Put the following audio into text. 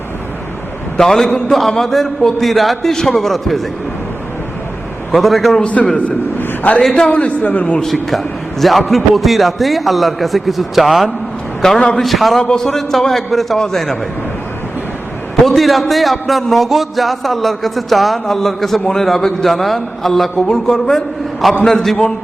তাহলে কিন্তু আমাদের প্রতি রাতই শবে বরাত হয়ে যায়। কথাটা কেমন বুঝতে পেরেছেন? আর এটা হলো ইসলামের মূল শিক্ষা, যে আপনি প্রতি রাতেই আল্লাহর কাছে কিছু চান, কারণ আপনি সারা বছরের চাওয়া একবারে চাওয়া যায় না ভাই। প্রতি রাতে আপনার নগদ যা আছে আল্লাহর কাছে চান, আল্লাহর কাছে মনের আবেগ জানান, আল্লাহ কবুল করবেন আপনার জীবন।